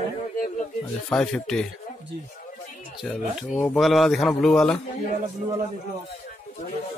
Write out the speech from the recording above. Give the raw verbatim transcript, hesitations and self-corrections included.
अच्छा, five fifty. जी। चलो, वो बगल वाला दिखाना, ब्लू वाला। ये वाला ब्लू वाला देख लो आप।